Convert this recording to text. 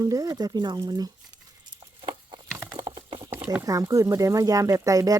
เด้อจ้ะพี่น้องมื้อนี้ ใส่ขามคืนบ่ได้มายามแบบไตแบด